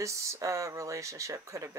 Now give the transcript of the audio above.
This relationship could have